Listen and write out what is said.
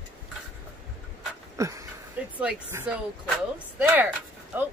It's like so close. There. Oh.